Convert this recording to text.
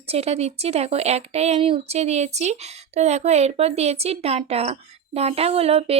উচ্ছেটা দিচ্ছি। দেখো একটাই আমি উচ্ছে দিয়েছি। তো দেখো এরপর দিয়েছি ডাঁটা। ডাঁটাগুলো।